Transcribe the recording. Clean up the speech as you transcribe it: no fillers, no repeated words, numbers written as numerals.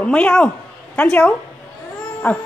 मैया आऊ, कान्छी आऊ। आऊ।